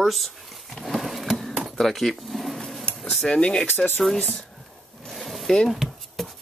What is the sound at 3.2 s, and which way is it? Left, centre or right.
Speech, centre.